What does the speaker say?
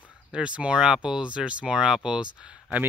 There's some more apples, there's some more apples.